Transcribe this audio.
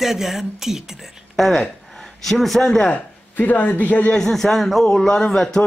Dedem diktiler. Evet. Şimdi sen de fidanı dikeceksin, senin oğulların ve